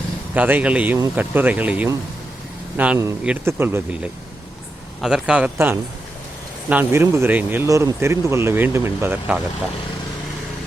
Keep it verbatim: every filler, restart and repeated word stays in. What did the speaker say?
கதைகளையும் கட்டுரைகளையும் நான் எடுத்துக்கொள்வதில்லை. அதற்காகத்தான் நான் விரும்புகிறேன், எல்லோரும் தெரிந்து கொள்ள வேண்டும் என்பதற்காகத்தான்.